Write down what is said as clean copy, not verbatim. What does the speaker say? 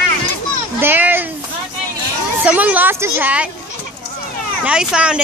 There's someone lost his hat. Now he found it.